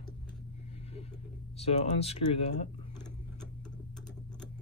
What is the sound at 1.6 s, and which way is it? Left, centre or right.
Speech, centre.